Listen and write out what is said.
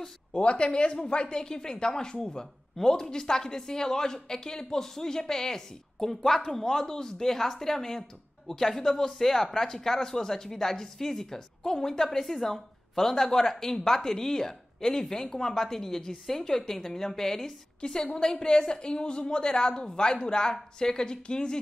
ou até mesmo vai ter que enfrentar uma chuva. Um outro destaque desse relógio é que ele possui GPS, com 4 modos de rastreamento, o que ajuda você a praticar as suas atividades físicas com muita precisão. Falando agora em bateria, ele vem com uma bateria de 180 mAh, que segundo a empresa, em uso moderado vai durar cerca de 15